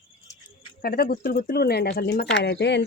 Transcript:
ఇక్కడైతే గుత్తులు గుత్తులు ఉన్నాయండి అసలు నిమ్మకాయలు అయితే.